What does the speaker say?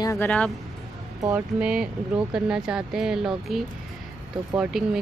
अगर आप पॉट में ग्रो करना चाहते हैं लौकी तो पॉटिंग।